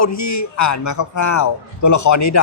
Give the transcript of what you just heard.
ที่อ่านมาคร่าวๆ ตัวละครนี้